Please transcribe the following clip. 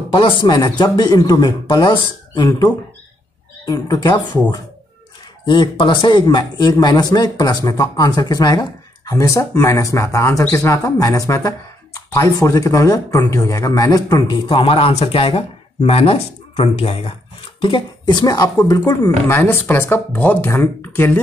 Plus minus जब भी into में plus into into क्या 4, ये एक प्लस है, एक माइनस में एक प्लस में, तो आंसर किस में आएगा, हमेशा माइनस में आता है। आंसर किस में आता है, माइनस में आता है। 5 4 से कितना हो जाएगा, 20 हो जाएगा, -20। तो हमारा आंसर क्या आएगा, -20 आएगा। ठीक है, इसमें आपको बिल्कुल माइनस प्लस का बहुत ध्यान के लिए।